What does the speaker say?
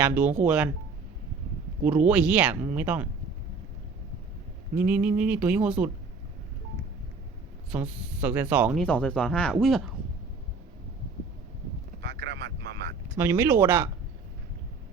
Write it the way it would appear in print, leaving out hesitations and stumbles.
ามดูทั้งคู่แล้วกัน กูรู้ไอ้เหี้ยมึงไม่ต้อง นี่นี่นี่นี่ตัวนี้โหดสุด220,000นี่225,000อุ้ย Pakramat Mamat. มันยังไม่โหลดอ่ะ